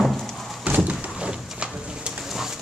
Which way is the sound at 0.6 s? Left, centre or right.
Right.